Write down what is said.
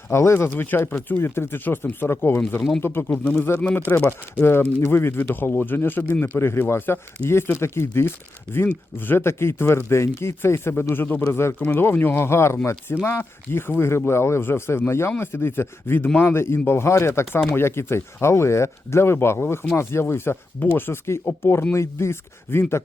Але зазвичай працює 36-40 зерном, тобто крупними зернами. Треба вивід від охолодження, щоб він не перегрівався. Є отакий диск, він вже такий тверденький. Цей себе дуже добре зарекомендував, в нього гарна ціна, їх вигребли, але вже все в наявності. Дивіться, від Made in Bulgaria, так само, як і цей. Але для вибагливих у нас з'явився бошевський опорний диск. Він так.